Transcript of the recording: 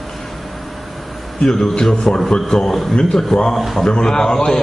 Io devo tirare fuori qualcosa, mentre qua abbiamo levato.